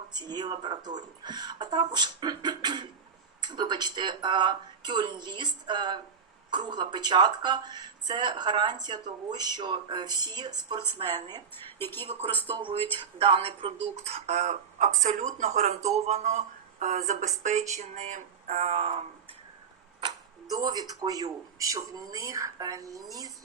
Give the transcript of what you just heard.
Цієї лабораторії. А також, вибачте, Кьольн-ліст, кругла печатка – це гарантія того, що всі спортсмени, які використовують даний продукт, абсолютно гарантовано забезпечені довідкою, що в них ні.